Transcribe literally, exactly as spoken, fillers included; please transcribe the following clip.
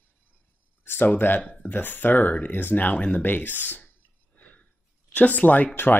so that the third is now in the base. Just like